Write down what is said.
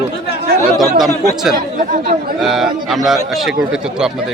দরদাম করছেন। আমরা সে গরুটির তথ্য আপনাদের।